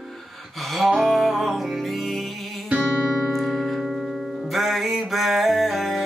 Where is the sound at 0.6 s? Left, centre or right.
Centre.